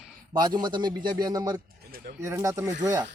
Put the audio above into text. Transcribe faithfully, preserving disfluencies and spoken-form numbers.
બાજુમાં તમે બીજા બે નંબર એરંડા તમે જોયા.